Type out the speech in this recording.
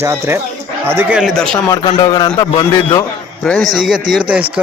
ಜಾತ್ರೆ. ಅದಕ್ಕೆ ಅಲ್ಲಿ ದರ್ಶನ ಮಾಡ್ಕೊಂಡು ಹೋಗೋಣ ಅಂತ ಬಂದಿದ್ದು. ಫ್ರೆಂಡ್ಸ್, ಹೀಗೆ ತೀರ್ಥ.